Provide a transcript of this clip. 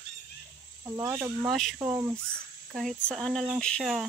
A lot of mushrooms. Kahit saan na lang siya.